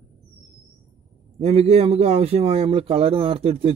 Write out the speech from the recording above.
നമുക്ക് ആവശ്യമായ നമ്മൾ കളർ നേരത്തെ എടുത്ത്.